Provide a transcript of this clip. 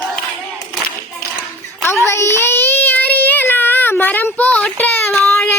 ஔவையை அறியலாம், மரம் போற்ற வாழ.